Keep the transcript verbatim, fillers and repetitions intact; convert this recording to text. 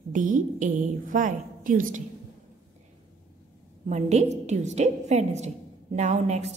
D A Y, Tuesday. Monday, Tuesday, Wednesday. Now next.